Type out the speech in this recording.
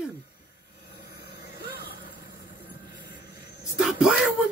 Stop playing with